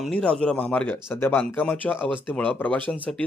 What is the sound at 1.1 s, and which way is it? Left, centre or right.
Speech, left.